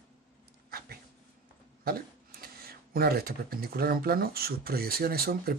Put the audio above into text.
a P. ¿Vale? Una recta perpendicular a un plano, sus proyecciones son